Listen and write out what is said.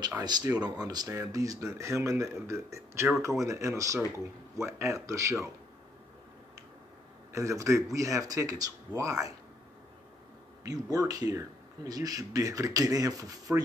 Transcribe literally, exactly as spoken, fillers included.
Which I still don't understand. These, the, him and the, the Jericho and the Inner Circle were at the show. And they, we have tickets. Why? You work here. That means you should be able to get in for free.